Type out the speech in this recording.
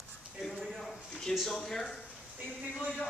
They really don't. The kids don't care? They really don't.